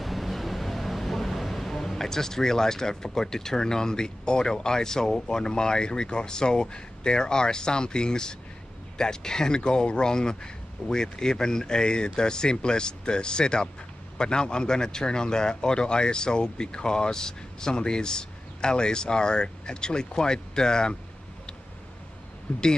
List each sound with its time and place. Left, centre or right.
0.0 s a man's voice: centre
22.5 s speech: left